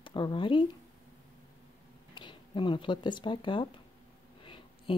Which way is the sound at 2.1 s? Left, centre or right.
Centre.